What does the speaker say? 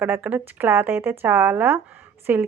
అక్కడక్కడ క్లాత్ అయితే చాలా.